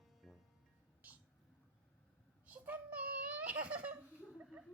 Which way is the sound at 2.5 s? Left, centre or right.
Right.